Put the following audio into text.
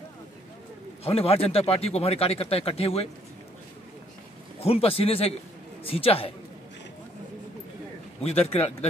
हमने भारतीय जनता पार्टी को हमारे कार्यकर्ता इकट्ठे हुए खून पसीने से सींचा है। मुझे दरकिनार।